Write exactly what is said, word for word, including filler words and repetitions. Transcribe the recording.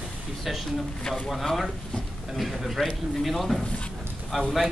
Each session about one hour, and we have a break in the middle. I would like